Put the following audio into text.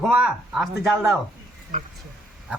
মা, আস্তে জাল দাও। আচ্ছা।